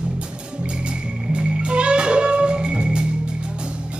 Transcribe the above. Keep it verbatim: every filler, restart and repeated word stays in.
(no speech)